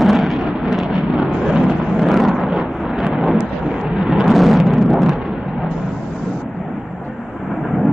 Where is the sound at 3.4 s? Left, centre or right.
Centre.